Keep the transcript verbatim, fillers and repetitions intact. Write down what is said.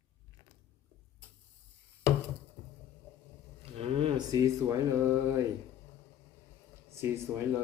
อ่าสีสวยเลย สีสวยเลย